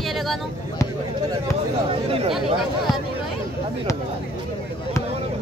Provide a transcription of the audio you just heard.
Ya le ganó. Ya le ganó Danilo, ¿eh?